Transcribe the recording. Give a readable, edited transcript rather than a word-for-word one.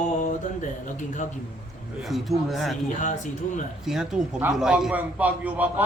ตั้งแต่เรากินข้าวกี่โมง 4 ทุ่มหรือ5 ทุ่ม 4 5 4 ทุ่มแหละ 4-5 ทุ่มผมอยู่ร้อยเอ็ด ปอกอยู่บ่